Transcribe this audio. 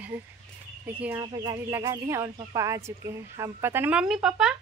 देखिए यहाँ पे गाड़ी लगा दी है और पापा आ चुके हैं। अब पता नहीं मम्मी पापा।